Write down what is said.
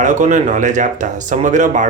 બાળકોને નોલેજ આપતા સમગ્ર.